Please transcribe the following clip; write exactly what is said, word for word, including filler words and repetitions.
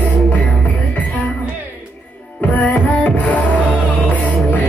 Never tell, but I know.